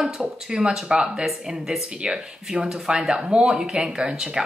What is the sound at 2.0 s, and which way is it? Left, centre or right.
Speech, right.